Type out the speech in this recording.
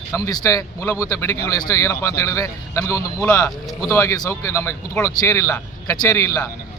ನಮ್ದಿಷ್ಟೇ ಮೂಲಭೂತ ಬೇಡಿಕೆಗಳು ಎಷ್ಟೇ ಏನಪ್ಪ ಅಂತ ಹೇಳಿದ್ರೆ, ನಮಗೆ ಒಂದು ಮೂಲಭೂತವಾಗಿ ನಮಗೆ ಕುತ್ಕೊಳ್ಳೋಕೆ ಚೇರ್ ಇಲ್ಲ, ಕಚೇರಿ ಇಲ್ಲ.